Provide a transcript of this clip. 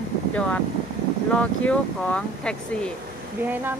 จอด รอคิวของแท็กซี่ Vi har.